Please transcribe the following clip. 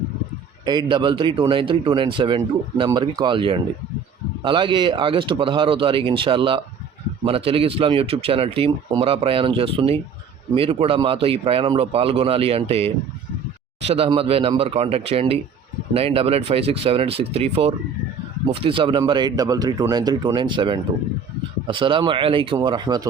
833-293-2972 నెంబర్కి కాల్ చేయండి. అలాగే ఆగస్టు 16వ తారీఖు ఇన్షాల్లా మన తెలుగు ఇస్లాం YouTube channel team ఉమరా ప్రయాణం చేస్తుంది. మీరు కూడా మాతో ఈ ప్రయాణంలో పాల్గొనాలి అంటే అర్షద్ అహ్మద్ భాయ్ నెంబర్ కాంటాక్ట్ చేయండి, 9885678634. ముఫ్తీ సాబ్ నెంబర్ 8332932972. అస్సలాము అలైకుం వరహమతుల్లాహి.